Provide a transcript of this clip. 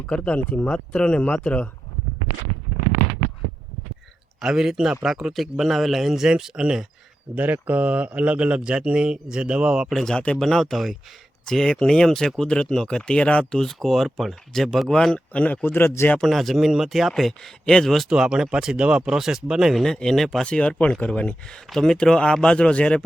કરતા નથી. માત્ર ને માત્ર આવી રીતના પ્રાકૃતિક બનાવેલા એન્ઝાઇમ્સ અને દરેક અલગ અલગ જાતની જે દવાઓ આપણે જાતે બનાવતા હોય, જે એક નિયમ છે કુદરતનો કે તેરા તુઝકો અર્પણ, જે ભગવાન અને કુદરત જે આપણને આ જમીનમાંથી આપે એ જ વસ્તુ આપણે પાછી દવા પ્રોસેસ બનાવીને એને પાછી અર્પણ કરવાની. તો મિત્રો, આ બાજરો જ્યારે